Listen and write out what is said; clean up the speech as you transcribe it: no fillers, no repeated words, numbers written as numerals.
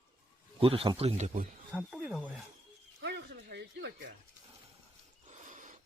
그것도 산불인데, 보이. 산불이라 그래. 가족 사진 찍었지?